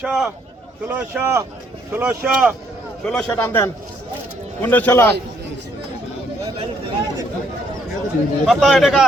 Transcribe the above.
1600, 1600, 1600 টান দেন। 15 16 কত টাকা?